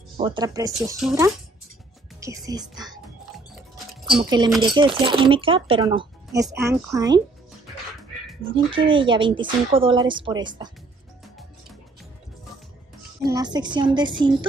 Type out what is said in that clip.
Otra preciosura. ¿Qué es esta? Como que le miré que decía MK, pero no. Es Anne Klein. Miren qué bella, $25 por esta. En la sección de cintos.